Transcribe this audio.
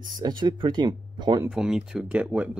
It's actually pretty important for me to get wet.